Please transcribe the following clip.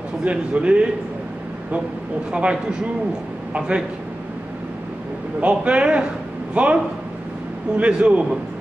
Sont bien isolés. Donc on travaille toujours avec ampères, volts ou les ohms.